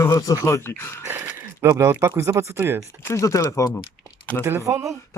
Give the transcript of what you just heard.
O co chodzi. Dobra, odpakuj, zobacz, co to jest. Coś do telefonu. Do telefonu?